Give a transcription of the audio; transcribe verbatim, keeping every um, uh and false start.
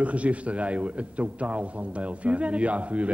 Gezifterij hoor, het totaal van bij elkaar. Vuurwerk? Ja, vuurwerk.